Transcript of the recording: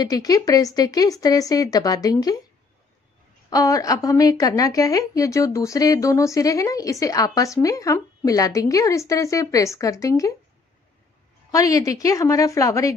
ये देखिए प्रेस देके इस तरह से दबा देंगे। और अब हमें करना क्या है, ये जो दूसरे दोनों सिरे हैं ना, इसे आपस में हम मिला देंगे और इस तरह से प्रेस कर देंगे। और ये देखिए हमारा फ्लावर।